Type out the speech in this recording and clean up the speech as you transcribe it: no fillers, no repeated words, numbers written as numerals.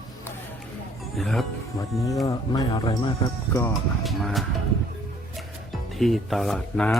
นี่ครับวันนี้ก็ไม่อะไรมากครับก็มา ที่ตลาดน้ำ